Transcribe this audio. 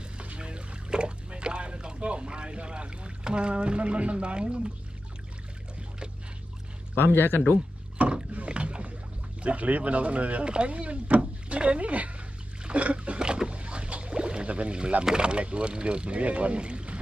ไม่ได้แล้วต้องโต้ไม้ใช่ไหม มันบาง ปั๊มยากันดุง จิกคลิปมันเอากันเลย ไอ้นี่มันนี่ไอ้นี่ มันจะเป็นลำเล็กวนอยู่ตรงนี้ก่อน